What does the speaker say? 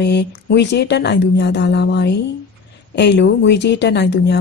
ငွေကြေးတတ်နိုင်သူများသာလာပါတယ်။အဲ့လိုငွေကြေးတတ်နိုင်သူများ။